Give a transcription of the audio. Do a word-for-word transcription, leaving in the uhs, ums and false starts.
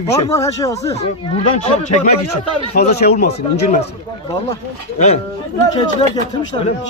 Var var, her şey hazır. Buradan çekmek için. Fazla şey olmasın, incilmesin. Vallahi. Evet. Ülkeciler getirmişler.